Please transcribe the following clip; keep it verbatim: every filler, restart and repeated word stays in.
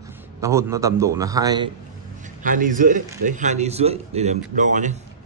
To hơn, nó tầm độ là hai hai ly rưỡi đấy, đấy hai ly rưỡi. Đây để em đo nhé.